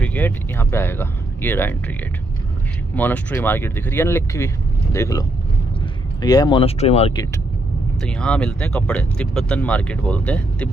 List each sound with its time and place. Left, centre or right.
0.0 s speech: centre
3.0 s speech: centre
6.2 s speech: centre
8.0 s speech: centre